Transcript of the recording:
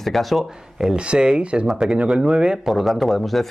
Este caso, el 6 es más pequeño que el 9, por lo tanto podemos decir